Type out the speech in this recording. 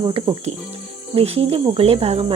അങ്ങോട്ട് പൊക്കി. മെഷീന്റെ മുകളിലെ ഭാഗം.